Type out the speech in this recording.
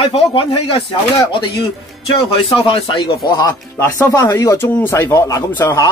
大火滾起嘅時候咧，我哋要將佢收翻細個火嚇，嗱，收翻去呢個中細火，嗱，咁上下。